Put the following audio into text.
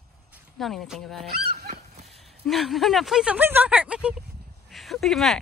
Don't even think about it. No, no, no, please don't hurt me. Look at Max.